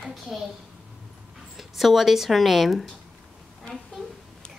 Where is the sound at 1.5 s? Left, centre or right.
Centre.